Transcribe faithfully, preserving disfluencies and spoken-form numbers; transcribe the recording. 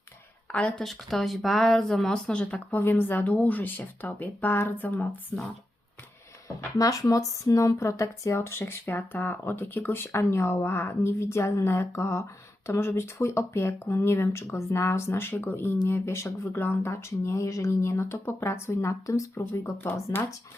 Ale też ktoś bardzo mocno, że tak powiem, zadłuży się w tobie, bardzo mocno. Masz mocną protekcję od wszechświata, od jakiegoś anioła niewidzialnego. To może być twój opiekun, nie wiem, czy go znasz, znasz jego imię, wiesz, jak wygląda, czy nie. Jeżeli nie, no to popracuj nad tym, spróbuj go poznać.